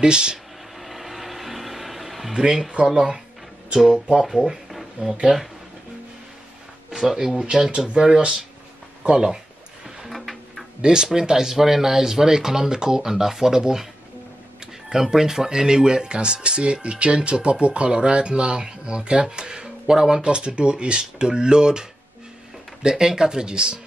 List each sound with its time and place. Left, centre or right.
0.0 s speech: right
0.7 s a sound: centre
2.3 s speech: right
4.2 s speech: centre
7.0 s speech: centre
10.0 s a sound: centre
10.8 s speech: right
15.0 s speech: centre
20.2 s speech: right